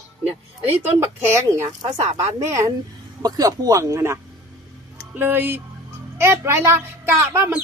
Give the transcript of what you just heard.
เนี่ย อันนี้ต้นบักแข้งไง ภาษาบ้านแม่อันบักเขือพวงอะนะ เลยเอ็ดไว้ละ กะว่ามัน